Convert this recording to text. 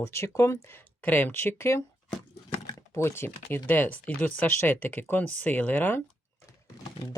Кремчики. Потім йдуть сашетики консилера.